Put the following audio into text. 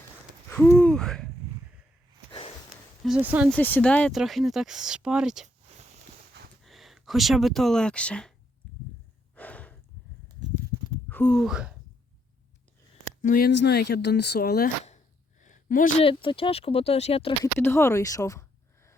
Фух. Вже сонце сідає, трохи не так шпарить. Хоча би то легше. Фух. Ну, я не знаю, як я донесу, але може, то тяжко, бо то ж я трохи під гору йшов.